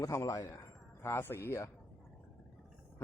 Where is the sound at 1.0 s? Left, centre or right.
Left.